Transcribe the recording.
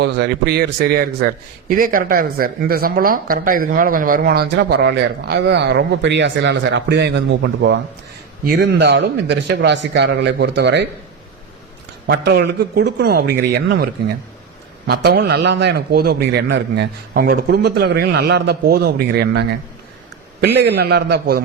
போதும் சார், இப்படியே சரியா இருக்கு சார், இதே கரெக்டாக இருக்கு சார், இந்த சம்பளம் கரெக்டாக, இதுக்கு மேலே கொஞ்சம் வருமானம் வந்துச்சுன்னா பரவாயில்லையா இருக்கும். அதுதான் ரொம்ப பெரிய ஆசையெல்லாம் இல்லை சார், அப்படிதான் இங்கே வந்து மூவ் பண்ணிட்டு போவாங்க. இருந்தாலும் இந்த ரிஷப ராசிக்காரர்களை பொறுத்தவரை மற்றவர்களுக்கு கொடுக்கணும் அப்படிங்கிற எண்ணம் இருக்குங்க. மற்றவங்களும் நல்லா இருந்தால் எனக்கு போதும் அப்படிங்கிற எண்ணம் இருக்குங்க. அவங்களோட குடும்பத்தில் இருக்கிறவங்க நல்லா இருந்தால் போதும் அப்படிங்கிற எண்ணங்க. பிள்ளைகள் நல்லா இருந்தால் போதும்.